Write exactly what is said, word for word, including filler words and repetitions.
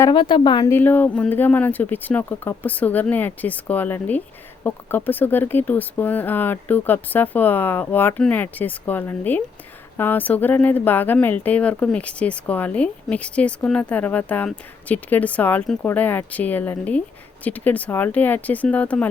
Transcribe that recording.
తర్వాత బాండీలో ముందుగా మనం చూపించిన ఒక కప్పు షుగర్ని యాడ్ చేసుకోవాలండి. ఒక కప్పు షుగర్కి two spoon two cups of వాటర్ని యాడ్ చేసుకోవాలండి. షుగర్ అనేది బాగా మెల్ట్ అయ్యే వరకు మిక్స్ చేసుకోవాలి. మిక్స్ చేసుకున్న తర్వాత చిటికెడు సాల్ట్ని కూడా యాడ్ చేయాలండి. చిటికెడు సాల్ట్ యాడ్ చేసిన తర్వాత.